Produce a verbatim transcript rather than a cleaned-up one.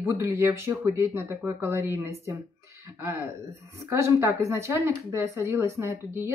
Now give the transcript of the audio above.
Буду ли я вообще худеть на такой калорийности? Скажем так, изначально, когда я садилась на эту диету,